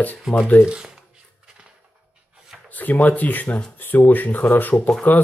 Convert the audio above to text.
Модель. Схематично все очень хорошо показано.